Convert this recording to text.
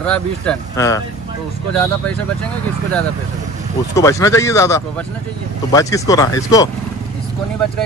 रहा 20 टन। हाँ। तो उसको ज्यादा पैसे बचेंगे कि इसको ज्यादा पैसे बचेंगे? उसको बचना चाहिए ज्यादा। उसको बचना चाहिए। तो बच किसको रहा है? इसको? इसको नहीं बच रहा।